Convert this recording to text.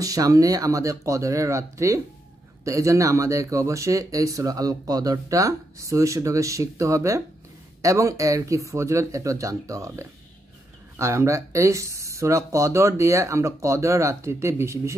সামনে আমাদের কদরের রাত্রি, তো এই জন্য আমাদেরকে অবশ্যই এই সূরা আল কদরটা সহিহ শুদ্ধকে শিখতে হবে এবং এর কি ফজিলত এটা জানতে হবে। আর আমরা এই সূরা কদর দিয়ে আমরা কদর রাত্রিতে বেশি বেশি